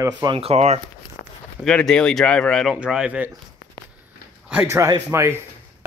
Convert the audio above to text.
Have a fun car. I got a daily driver. I don't drive it. I drive my.